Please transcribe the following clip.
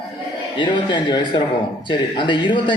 25 வயசு வரை போகும். சரி, அந்த 25.